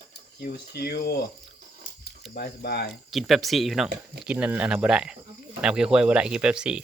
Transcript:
ชิวๆ สบายสบาย กินเป๊ปซี่พี่น้อง กินอันนั้นบ่ได้ น้ำเก๊กฮวยบ่ได้ กินเป๊ปซี่